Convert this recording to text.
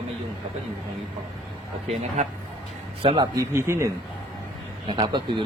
ไม่ยุ่งเขาก็อยู่ตรงนี้พอโอเคนะครับ สำหรับ EP ที่1นะครับก็คือ